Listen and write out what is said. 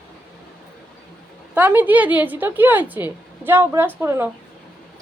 তা আমি দিয়ে দিয়েছি তো কি হয়েছে? যাও ব্রাশ করে নাও।